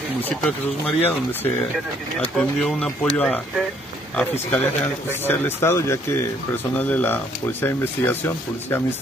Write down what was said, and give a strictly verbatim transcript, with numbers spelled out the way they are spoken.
Municipio de Jesús María, donde se atendió un apoyo a, a Fiscalía General de Justicia del Estado, ya que personal de la Policía de Investigación, Policía Administrativa,